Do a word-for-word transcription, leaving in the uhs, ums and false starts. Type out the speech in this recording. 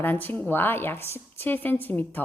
친구와 약 십칠 센티미터.